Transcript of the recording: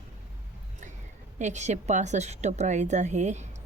165 price आहे.